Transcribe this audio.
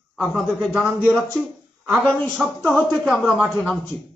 আপনাদেরকে জানান দিয়ে রাখছি, আগামী সপ্তাহ থেকে আমরা মাঠে নামছি।